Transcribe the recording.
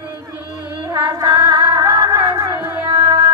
की हजारों नदियाँ।